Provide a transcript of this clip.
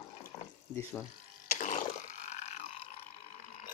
This one.